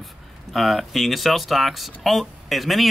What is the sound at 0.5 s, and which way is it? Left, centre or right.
Speech, centre.